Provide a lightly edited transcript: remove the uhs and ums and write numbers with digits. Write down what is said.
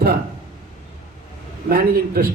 Managing trustee.